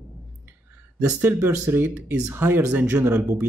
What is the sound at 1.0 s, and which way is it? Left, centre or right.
Speech, right.